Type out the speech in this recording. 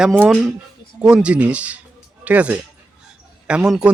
এমন কোন জিনিস, ঠিক আছে, এমন কোন